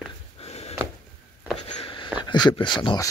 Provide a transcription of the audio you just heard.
Aí você pensa, nossa,